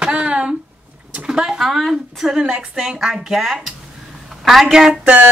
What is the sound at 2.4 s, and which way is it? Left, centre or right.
A woman's voice, centre.